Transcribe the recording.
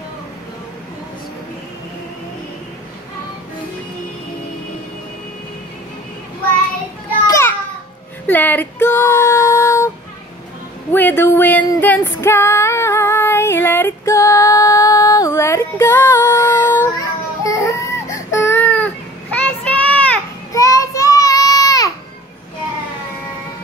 Let it go with the wind and sky. Let it go, let it go.